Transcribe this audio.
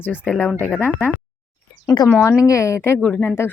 చూస్తే ఎలా ఉంటాయి కదా. ఇంకా మార్నింగే అయితే గుడినంతా.